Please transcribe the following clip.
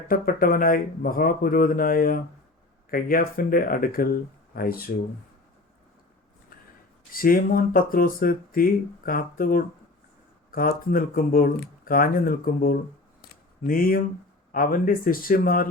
കെട്ടപ്പെട്ടവനായി മഹാപുരോഹിതനായ കയ്യാഫിന്റെ അടുക്കൽ അയച്ചു. ശീമോൻ പത്രോസ് തീ കാത്തു നിൽക്കുമ്പോൾ, കാഞ്ഞു നിൽക്കുമ്പോൾ, നീയും അവന്റെ ശിഷ്യന്മാരിൽ.